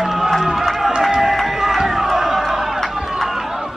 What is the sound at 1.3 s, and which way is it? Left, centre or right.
Music, centre.